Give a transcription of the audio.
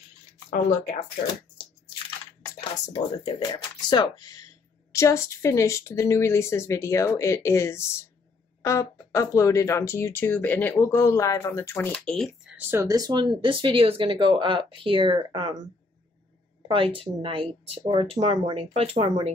I'll look after. It's possible that they're there. So just finished the new releases video. It is uploaded onto YouTube, and it will go live on the 28th. So this video is going to go up here probably tonight or tomorrow morning, probably tomorrow morning.